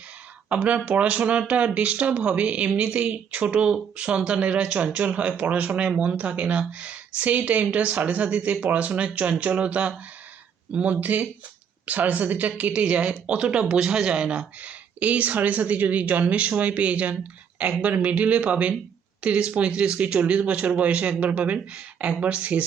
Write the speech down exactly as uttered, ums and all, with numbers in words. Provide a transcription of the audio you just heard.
আপনার পড়াশোনাটা ডিস্টার্ব হবে। এমনিতেই ছোট সন্তানেরা চঞ্চল হয়, পড়াশোনায় মন থাকে না। সেই টাইমটা সাড়ে সাতিতে পড়াশোনার চঞ্চলতা মধ্যে সাড়ে সাতিটা কেটে যায়, অতটা বোঝা যায় না। এই সাড়ে সাতি যদি জন্মের সময় পেয়ে যান, একবার মিডিলে পাবেন, তিরিশ পঁয়ত্রিশ কি চল্লিশ বছর বয়সে একবার পাবেন, একবার শেষ।